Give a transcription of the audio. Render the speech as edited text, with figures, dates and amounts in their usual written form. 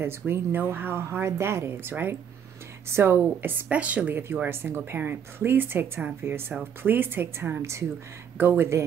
We know how hard that is, right? So especially if you are a single parent, please take time for yourself. Please take time to go within.